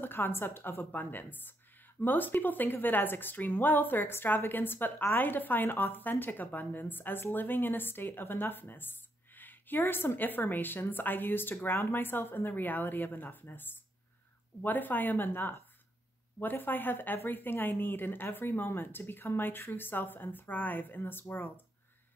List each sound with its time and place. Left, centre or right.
0.0 s speech: left